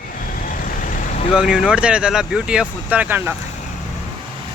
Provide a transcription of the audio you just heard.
ಇವಾಗ ನೀವು ನೋಡ್ತಾ ಇರೋದೆಲ್ಲ ಬ್ಯೂಟಿ ಆಫ್ ಉತ್ತರಾಖಂಡ.